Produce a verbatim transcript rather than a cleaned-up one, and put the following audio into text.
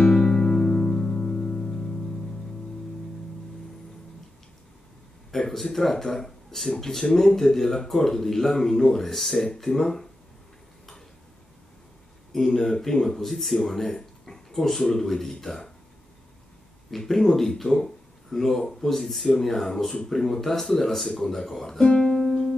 Ecco, si tratta semplicemente dell'accordo di La minore settima in prima posizione con solo due dita. Il primo dito lo posizioniamo sul primo tasto della seconda corda.